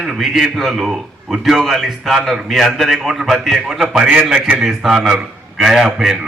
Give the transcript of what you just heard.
BJP వాళ్ళు ఉద్యోగాలు ఇస్తా అన్నారు. మీ అందరి అకౌంట్లు ప్రతి అకౌంట్లో 15 లక్షలు ఇస్తా అన్నారు. గయా పోయినరు.